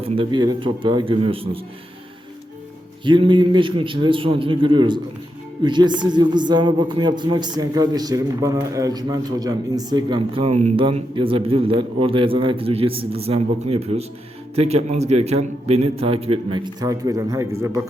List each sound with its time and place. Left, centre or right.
0.0 s a man's voice: centre
3.0 s a man's voice: centre